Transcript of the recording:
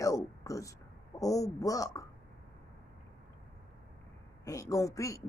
'Cause old Buck ain't gonna feed.